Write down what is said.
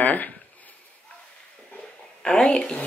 I